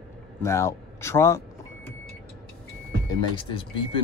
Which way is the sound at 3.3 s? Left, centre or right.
Centre.